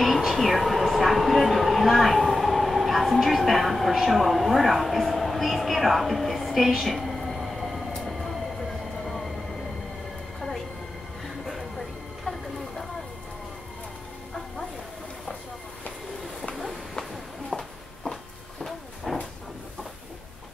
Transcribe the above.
Change here for the Sakura Dori line. Passengers bound for Showa Ward Office, please get off at this station. 辛い。やっぱり辛くないんだ。あ、マジ？